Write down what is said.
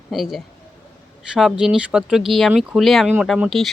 এই যে সব জিনিসপত্র গিয়ে আমি খুলে আমি মোটামুটি।